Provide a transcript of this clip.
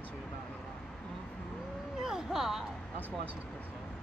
About it. That's why she's pissed off.